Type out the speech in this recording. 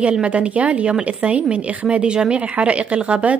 المدنية اليوم الاثنين من إخماد جميع حرائق الغابات.